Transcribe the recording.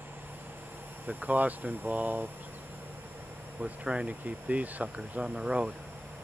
The cost involved with trying to keep these suckers on the road.